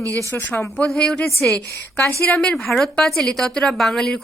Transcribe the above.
নিজস্ব সম্পদ হয়ে উঠেছে, কাশিরামের ভারত পাঁচালী ততটা বাঙালির।